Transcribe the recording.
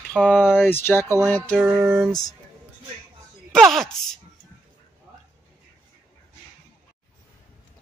Pies, jack-o'-lanterns, bats!